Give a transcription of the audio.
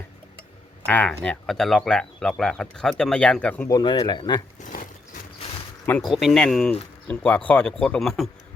เนี่ยเขาจะล็อกแล้วล็อกแล้วเขาจะมายันกับข้างบนไว้เลยแหละนะ มันครบไม่แน่นจนกว่าข้อจะคดลงมั้ง